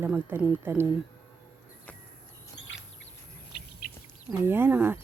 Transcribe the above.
Magtanim-tanim. Ayan ang